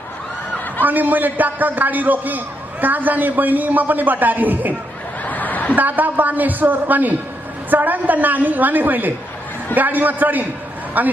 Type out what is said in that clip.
अनि मैले ट्याक्क गाडी रोकेँ, कहाँ जाने बहिनी? म पनि बटारी। दादा बानेश्वर भनी, चढ नि त नानी भने मैले गाडीमा चढिन्। अनि।